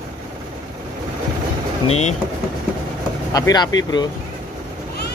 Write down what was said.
Ini tapi rapi, bro.